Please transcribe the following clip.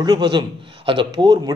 முழுவதும் அந்த போர்.